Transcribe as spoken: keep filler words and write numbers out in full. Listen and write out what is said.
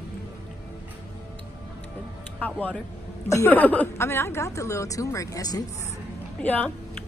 Hot water. Yeah. I mean, I got the little turmeric essence. Yeah.